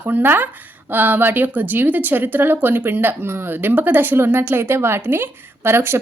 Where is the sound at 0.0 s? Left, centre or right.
Right.